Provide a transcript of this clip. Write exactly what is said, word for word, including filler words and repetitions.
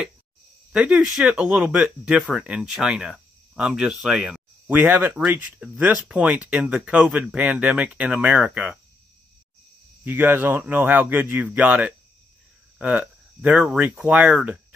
They do shit a little bit different in China. I'm just saying. We haven't reached this point in the COVID pandemic in America. You guys don't know how good you've got it. Uh, they're required.